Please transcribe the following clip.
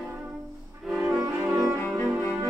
(no speech)